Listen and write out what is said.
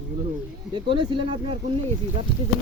কোনে ছিলেন আপনার? কোনে গেছি?